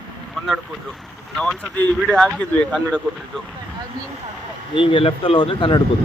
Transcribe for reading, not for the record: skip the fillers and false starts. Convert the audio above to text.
ಕನ್ನಡ ಕುದ್ರು. ನಾವು ಒಂದ್ಸತಿ ವಿಡಿಯೋ ಹಾಕಿದ್ವಿ ಕನ್ನಡ ಕುದ್ರಿದ್ದು. ಹಿಂಗೆ ಲೆಫ್ಟಲ್ಲಿ ಹೋದ್ರೆ ಕನ್ನಡ ಕುದ್ರು.